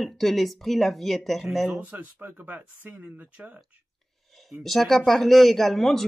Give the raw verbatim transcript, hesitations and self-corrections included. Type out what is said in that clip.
De l'esprit la vie éternelle. Jacques a parlé également du